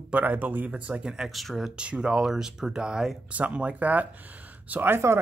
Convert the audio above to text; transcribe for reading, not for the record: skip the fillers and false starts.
but I believe it's like an extra $2 per die, something like that. So I thought